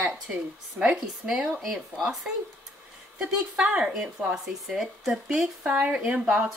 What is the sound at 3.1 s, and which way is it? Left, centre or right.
Speech, centre.